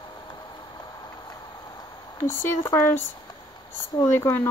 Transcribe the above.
You see the fire's slowly going